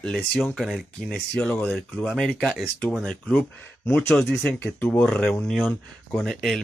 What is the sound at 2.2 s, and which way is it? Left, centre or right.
Speech, centre.